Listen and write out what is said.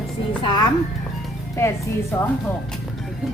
43 8426